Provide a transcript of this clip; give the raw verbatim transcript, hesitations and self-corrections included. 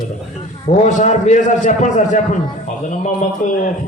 ఓ sir, మీరే sir, చెప్పండి sir, చెప్పండి. అదనమ్మా మాకు.